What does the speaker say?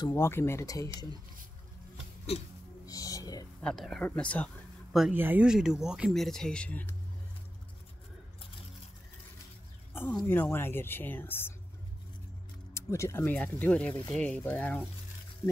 Some walking meditation. Shit, I have to hurt myself. But yeah, I usually do walking meditation. You know, when I get a chance. Which, I mean, I can do it every day, but I don't.